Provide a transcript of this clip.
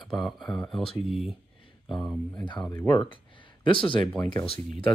about LCD and how they work. This is a blank LCD.